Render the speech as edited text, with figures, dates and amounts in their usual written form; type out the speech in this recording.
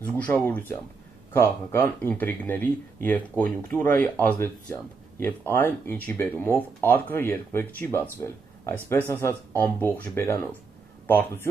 Զգուշավորությամբ, քաղաքական ինտրիգների և կոնյունկտուրայի ազդեցությամբ, և այն, ինչի բերումով արկղը երբեք չի բացվել, այսպես ասած, ամբողջ բերանով։ Պարտություն։